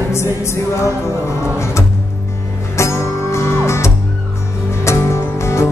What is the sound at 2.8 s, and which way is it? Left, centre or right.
Music, left.